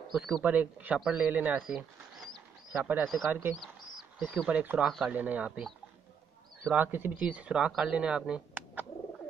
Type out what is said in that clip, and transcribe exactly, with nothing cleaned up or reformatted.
उसके ऊपर एक शापर ले लेना है, ऐसे शापर ऐसे करके इसके ऊपर एक सुराख कर लेना है। यहाँ पे सुराख किसी भी चीज़ से सुराख कर लेना है आपने।